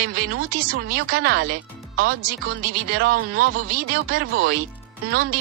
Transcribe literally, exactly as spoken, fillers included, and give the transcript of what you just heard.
Benvenuti sul mio canale. Oggi condividerò un nuovo video per voi. Non